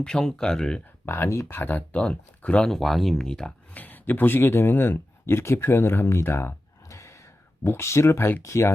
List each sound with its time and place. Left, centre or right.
0.0 s speech: centre
1.0 s speech: left; by 2.6 s centre
2.6 s speech: centre
3.8 s speech: left